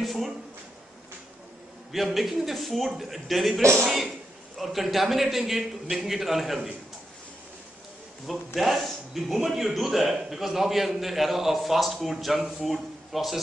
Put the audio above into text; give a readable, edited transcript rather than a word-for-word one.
Food. We are making the food deliberately or contaminating it, making it unhealthy. That's the moment you do that, because now we are in the era of fast food, junk food, processed.